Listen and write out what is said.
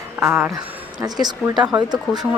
আর আজকে স্কুলটা হয়তো খুব সম্ভব।